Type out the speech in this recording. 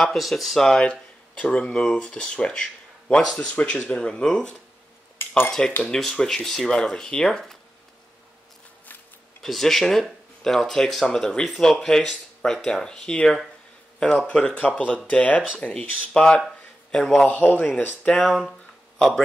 Opposite side to remove the switch. Once the switch has been removed, I'll take the new switch you see right over here, position it, then I'll take some of the Reflow paste right down here, and I'll put a couple of dabs in each spot, and while holding this down, I'll bring